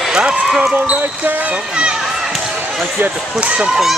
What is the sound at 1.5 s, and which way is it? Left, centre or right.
Speech, right.